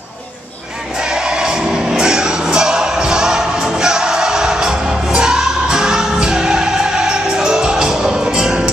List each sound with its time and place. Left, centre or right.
1.0 s music: centre